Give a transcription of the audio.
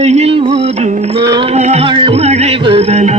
ஒரு நாள் மழை வரலாம்.